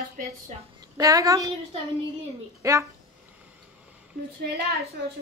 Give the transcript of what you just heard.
Også bedst så. Ja, ikke også? Det er, hvis der er vanilje i. Ja. Nutella og sådan noget.